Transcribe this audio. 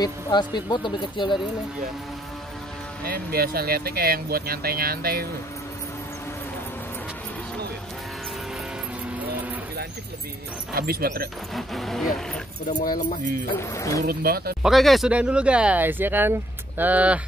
Speedboat lebih kecil dari ini. Iya. Ini biasa lihatnya kayak yang buat nyantai-nyantai itu. Lebih slow ya. Kalau lebih lancip lebih habis baterai. Iya, udah mulai lemah. Iya, turun banget. Oke guys, sudahin dulu guys, ya kan.